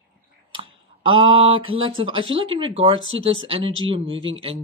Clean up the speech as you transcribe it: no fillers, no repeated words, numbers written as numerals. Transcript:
Collective, I feel like in regards to this energy you're moving